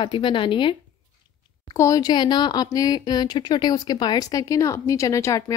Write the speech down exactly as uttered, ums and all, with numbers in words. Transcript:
ही बनानी है। को जो है ना आपने छोटे छोटे उसके बाइट्स करके ना अपनी चना चाट में।